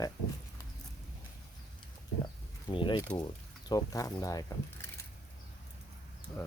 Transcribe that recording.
ครับมีไรถูกสอบถามได้ครับ